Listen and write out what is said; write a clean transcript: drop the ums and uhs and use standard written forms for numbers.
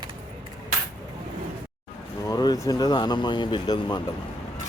100 പീസിന്റെ സാധനം വാങ്ങി ബില്ലൊന്നും വേണ്ടെന്ന്.